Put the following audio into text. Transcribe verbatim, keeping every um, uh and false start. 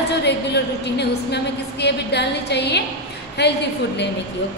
जो regular routine है उसमें हमें किसकी हैबिट डालनी चाहिए? हेल्थी फूड लेने की।